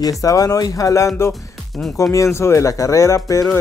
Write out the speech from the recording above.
Y estaban hoy jalando un comienzo de la carrera, pero